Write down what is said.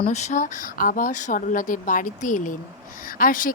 মনসা আবার সরলাদের বাড়িতে এলেন। আর সে।